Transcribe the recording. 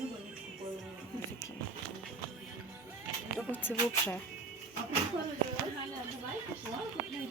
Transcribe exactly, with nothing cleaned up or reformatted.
Такі. Оце взагалі.